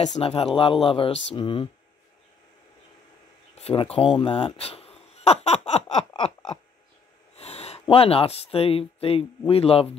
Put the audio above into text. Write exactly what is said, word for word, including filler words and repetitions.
And I've had a lot of lovers. Mm-hmm. If you want to call them that. Why not? They, they, we loved.